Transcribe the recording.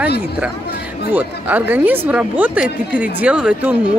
литра. Вот. Организм работает и переделывает, он